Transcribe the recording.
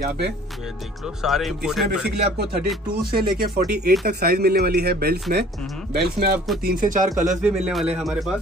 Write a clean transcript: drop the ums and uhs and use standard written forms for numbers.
यहाँ पे ये देख लो सारे इंपोर्टेड। इसमें बेसिकली आपको 32 से लेके 48 तक साइज मिलने वाली है बेल्ट्स में। बेल्ट्स में आपको 3 से 4 कलर्स भी मिलने वाले हैं हमारे पास।